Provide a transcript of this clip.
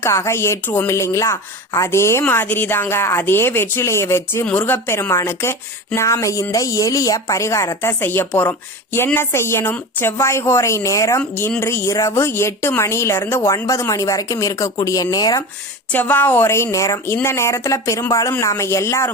ஏற்றுவோம் இல்லைங்களா? அதே மாதிரி தாங்க அதே வெற்றிலையை வச்சு முருகப்பெருமானுக்கு நாம இந்த எளிய பரிகாரத்தை செய்ய போறோம். என்ன செய்யணும்? செவ்வாய் ஹோரை நேரம் இன்று இரவு 8 மணியிலிருந்து 9 மணி வரைக்கும் இருக்கக்கூடிய நேரம் செவ்வாய் ஹோரை நேரம். இந்த நேரத்துல பெரும்பாலும் நாம எல்லாரும்